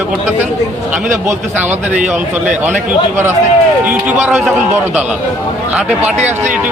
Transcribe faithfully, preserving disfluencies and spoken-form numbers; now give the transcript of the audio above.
করতেছেন। আমি তো বলতেছি, আমাদের এই অঞ্চলে অনেক ইউটিউবার আছে, ইউটিউবার হয়েছে এখন বড় দালাল। হাটে পার্টি আসলে ইউটিউব।